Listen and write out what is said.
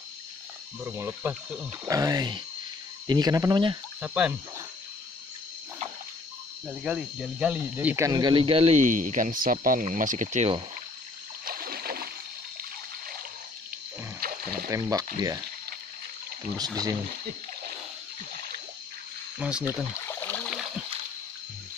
Baru mau lepas tuh. Ay. Ini kenapa namanya? Sapan. Gali-gali. Gali-gali. Ikan gali-gali, ikan sapan masih kecil. Kena tembak dia. Tembus di sini. Mas senjatanya.